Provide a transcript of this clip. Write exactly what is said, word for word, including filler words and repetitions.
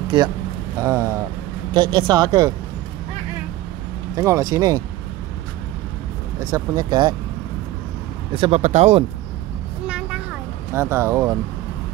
Okey. Ha. Kek Esa ke? Uh-uh. Tengoklah sini. Esa punya kek. Esa berapa tahun? Enam tahun. Enam tahun.